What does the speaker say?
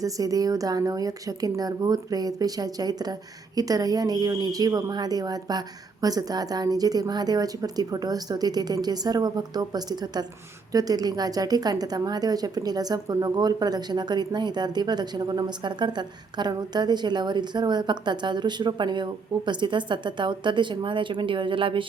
जसे देव, दानव, यक्ष, किन्नर, भूत, प्रेत, पिशाच इतरही अनेक योनी जीव महादेवात भजतात आणि जेथे महादेवाची मूर्ती फोटो असतो तेथे त्यांचे सर्व भक्त उपस्थित होतात. ज्योतिर्लिंगाच्या ठिकाणी तथा महादेवाच्या पिंडीला संपूर्ण गोल प्रदक्षिणा करीत नाहीत, अर्धी प्रदक्षिणा करून नमस्कार करतात. कारण उत्तर दिशेला वरील सर्व भक्ताचा दृश्य रूपाने उपस्थित असतात तथा उत्तर दिशेने महादेवाच्या पिंडीवर जलाभिषेक.